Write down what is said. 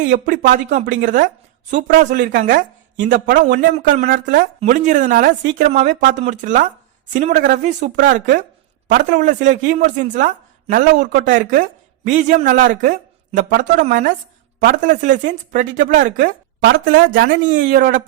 எப்படி பாதிக்கும் அப்படிங்கிறத சூப்பரா சொல்லியிருக்காங்க. இந்த படம் 1.75 மணி நேரத்துல முடிஞ்சிருந்தனால சீக்கிரமாவே பார்த்து முடிச்சிடலாம். சினிமாட்டோகிராஃபி சூப்பரா இருக்கு. படத்துல உள்ள சில ஹியூமர் சீன்ஸ்லாம் நல்லா ஒர்க் அவுட் ஆயிருக்கு. பிஜிஎம் நல்லா இருக்கு. இந்த படத்தோட மைனஸ், படத்துல சில சீன்ஸ் ப்ரெடிக்டபிளா இருக்கு. படத்துல ஜனனி ஐயரோட